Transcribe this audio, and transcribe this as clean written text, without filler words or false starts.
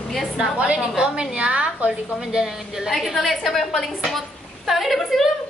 Dia smooth. Nah, boleh di komen ya. Kalau di komen jangan yang jelek. Ayo kita lihat siapa yang paling smooth. Tangannya udah bersih belum?